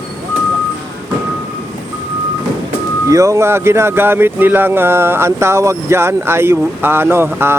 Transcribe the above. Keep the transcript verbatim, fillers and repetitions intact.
Yung ah, ginagamit nilang ah, ang tawag diyan ay ano, ah,